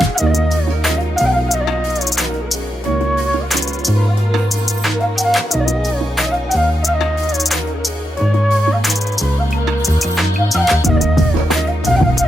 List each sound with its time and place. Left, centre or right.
0.2 s music: centre
4.8 s music: centre
9.6 s music: centre